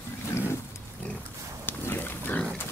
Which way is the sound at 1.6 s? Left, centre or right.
Left.